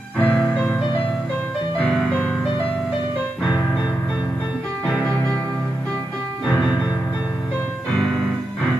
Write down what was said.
(no speech)